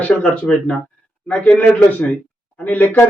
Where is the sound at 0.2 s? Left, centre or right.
Centre.